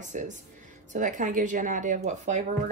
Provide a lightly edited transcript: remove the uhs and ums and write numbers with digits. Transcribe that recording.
So that kind of gives you an idea of what flavor we're